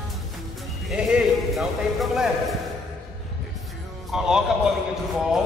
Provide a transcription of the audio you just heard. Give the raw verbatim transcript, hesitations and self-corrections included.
Errei, não tem problema. Coloca a bolinha de volta.